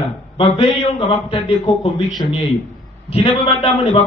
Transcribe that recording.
Baveeyo nga bakutaddeko conviction eyo nti ne bwe baddamu ne.